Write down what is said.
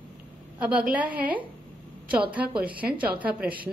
अब अगला है चौथा क्वेश्चन, चौथा प्रश्न।